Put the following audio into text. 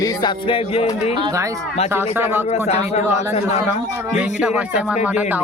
Please subscribe చేయండి. Guys, మా చెల్లి ఛానల్ సహస్ర బాక్స్ కొంచెం ఇటు కావాలని చూస్తున్నాం. మేము గిట్ట ఫస్ట్ టైం అనమాట.